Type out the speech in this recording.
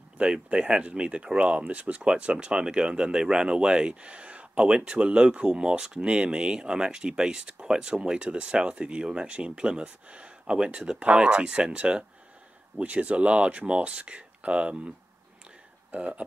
They handed me the Quran. This was quite some time ago, and then they ran away. I went to a local mosque near me. I'm actually based quite some way to the south of you. I'm actually in Plymouth. I went to the Piety Centre, which is a large mosque.